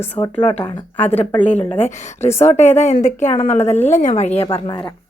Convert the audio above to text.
റിസോർട്ടിലോട്ടാണ്, അതിരപ്പള്ളിയിലുള്ളത്. Resort ഏതാ എന്തൊക്കെയാണെന്നുള്ളതെല്ലാം ഞാൻ വഴിയേ പറഞ്ഞുതരാം.